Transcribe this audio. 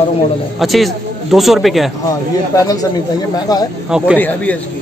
Model है। अच्छा, ये 200 रुपये का है। हाँ, ये पैनल समेत है, ये महंगा है, बॉडी हैवी है इसकी।